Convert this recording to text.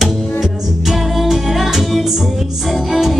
'Cause I get a little antsy sitting.